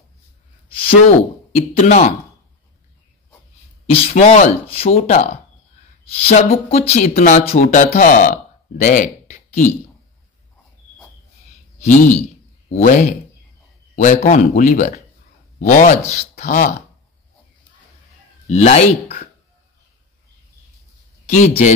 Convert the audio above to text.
सो इतना, स्मॉल छोटा, सब कुछ इतना छोटा था, दैट की, ही वह कौन? गुलिवर, वॉज था, लाइक के।